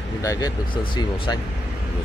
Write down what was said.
Hyundai Getz được sơn xi màu xanh.